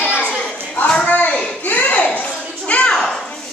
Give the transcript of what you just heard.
All right, good. Now,